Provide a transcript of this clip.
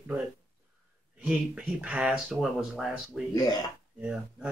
But he passed, what was last week? Yeah. Yeah.